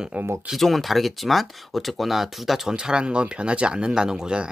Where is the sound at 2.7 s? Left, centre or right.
Centre.